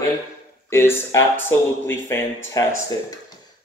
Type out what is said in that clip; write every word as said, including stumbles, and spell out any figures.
Is absolutely fantastic.